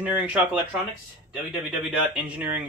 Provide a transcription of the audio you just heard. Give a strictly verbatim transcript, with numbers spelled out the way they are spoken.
Engineering Shock Electronics, w w w dot engineering.